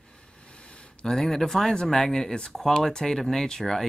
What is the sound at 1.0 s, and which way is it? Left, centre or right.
Speech, centre.